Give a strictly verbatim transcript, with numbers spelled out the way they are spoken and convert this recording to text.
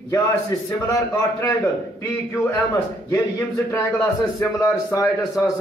यह आसि सिमिलर कत triangle P Q M S. ये यम ज़ ट्रायंगल आसन सिमिलर साइड्स।